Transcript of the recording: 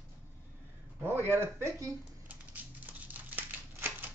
Well, we got a thickie.